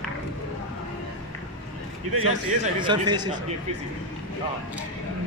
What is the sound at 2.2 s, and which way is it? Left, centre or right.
A man's voice, centre.